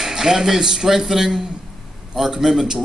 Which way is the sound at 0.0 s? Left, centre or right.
Centre.